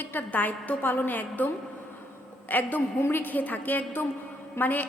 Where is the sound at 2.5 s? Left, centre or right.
Left.